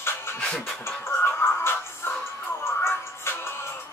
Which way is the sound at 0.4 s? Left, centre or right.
Centre.